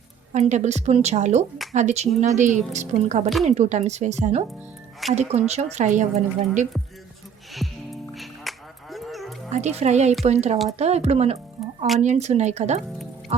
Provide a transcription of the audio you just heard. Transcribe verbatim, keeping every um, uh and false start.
One table spoon చాలు. అది చిన్నది స్పూన్ కాబట్టి నేను టూ టైమ్స్ వేసాను. అది కొంచెం ఫ్రై అవ్వనివ్వండి. అది ఫ్రై అయిపోయిన తర్వాత ఇప్పుడు మనం ఆనియన్స్ ఉన్నాయి కదా.